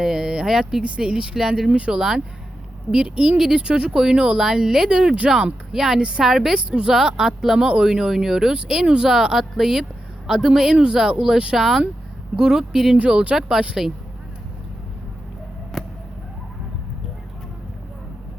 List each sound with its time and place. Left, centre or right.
0.0 s speech: centre
6.7 s speech: centre
11.5 s speech: centre
13.0 s speech: right
13.6 s speech: centre
15.7 s a sound: centre